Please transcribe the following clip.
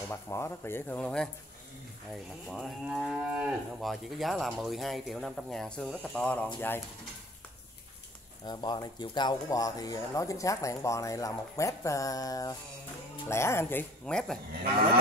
Mặt mỏ rất là dễ thương luôn ha. Đây mặt mỏ này. Con bò chỉ có giá là 12.500.000, xương rất là to, đòn dài. Bò này chiều cao của bò thì em nói chính xác này, con bò này là 1 mét lẻ anh chị, 1 mét này.